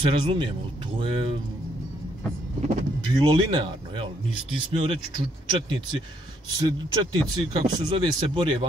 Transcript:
Se razumijemo, to je bilo linearno, jel? Nisi ti smio reći četnici, kako se zove, se bore.